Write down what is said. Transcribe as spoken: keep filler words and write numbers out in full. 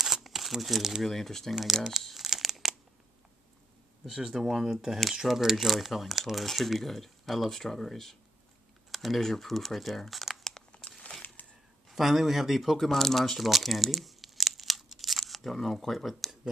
which is really interesting, I guess. This is the one that, that has strawberry jelly filling, so it should be good. I love strawberries. And there's your proof right there. Finally, we have the Pokemon Monster Ball candy. Don't know quite what